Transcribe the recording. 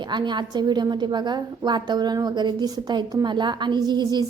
आणि आजच्या व्हिडिओमध्ये बघा, वातावरण वगैरे दिसत आहे तुम्हाला. आणि ही जी